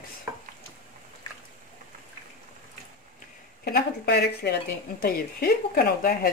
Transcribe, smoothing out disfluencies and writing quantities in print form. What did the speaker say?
كناخذ البايركس اللي غادي نطيب فيه وكنوضع هاد.